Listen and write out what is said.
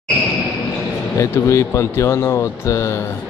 Ето го и пантеона от